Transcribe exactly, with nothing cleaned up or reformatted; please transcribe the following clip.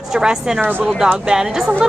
To rest in or a little dog bed and just a little.